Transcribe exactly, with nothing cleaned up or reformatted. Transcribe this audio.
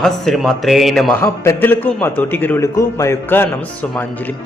శ్రీమాత్రే నమః. పెద్దలకు, మా తోటి గురువులకు మా యొక్క నమస్సుమాంజలి.